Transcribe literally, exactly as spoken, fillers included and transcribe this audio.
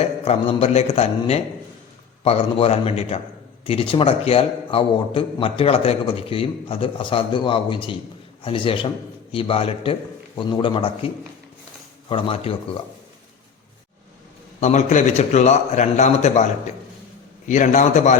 ക്രമ നമ്പറിലേക്ക് തന്നെ പകർന്നു പോരാൻ വേണ്ടിയിട്ടാണ്. തിരിച്ചു മടക്കിയാൽ ആ വോട്ട് മറ്റു കളത്തിലേക്ക് പതിക്കുകയും അത് അസാധുവാകുകയും ചെയ്യും. അതിനുശേഷം ഈ ബാലറ്റ് ഒന്നുകൂടെ മടക്കി അവിടെ മാറ്റി വെക്കുക. നമ്മൾക്ക് ലഭിച്ചിട്ടുള്ള രണ്ടാമത്തെ ബാലറ്റ്, ഈ രണ്ടാമത്തെ ബാലറ്റ്.